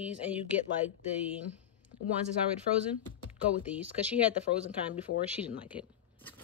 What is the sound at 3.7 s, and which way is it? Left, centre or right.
Speech, centre.